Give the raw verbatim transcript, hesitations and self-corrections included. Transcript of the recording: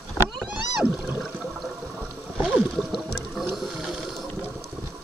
(no speech)